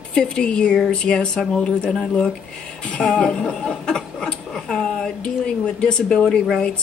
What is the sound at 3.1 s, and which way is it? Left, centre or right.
Speech, centre.